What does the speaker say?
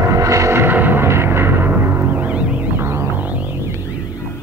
(no speech)